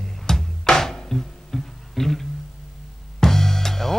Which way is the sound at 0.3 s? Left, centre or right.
Centre.